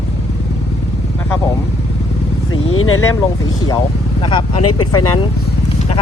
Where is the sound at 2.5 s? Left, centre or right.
Left.